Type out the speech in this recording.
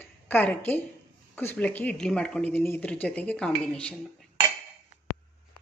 ಖಾರಕ್ಕೆ ಕುಸುಬಲಕ್ಕಿ ಇಡ್ಲಿ ಮಾಡ್ಕೊಂಡಿದ್ದೀನಿ ಇದ್ರ ಜೊತೆಗೆ ಕಾಂಬಿನೇಷನ್.